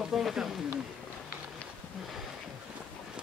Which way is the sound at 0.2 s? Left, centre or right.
Centre.